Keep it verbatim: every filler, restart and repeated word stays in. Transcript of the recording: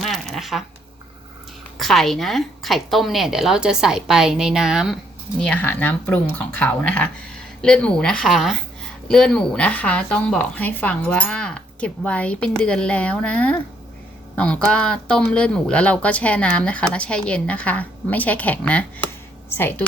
มากนะคะ ไข่นะ ไข่ต้มเนี่ยเดี๋ยวเราจะใส่ไปในน้ำเนี่ยค่ะน้ำปรุงของเขานะคะ เลือดหมูนะคะ เลือดหมูนะคะ ต้องบอกให้ฟังว่าเก็บไว้เป็นเดือนแล้วนะหน่องก็ต้มเลือดหมูแล้วเราก็แช่น้ำนะคะ แล้วแช่เย็นนะคะ ไม่แช่แข็งนะ ใส่ตู้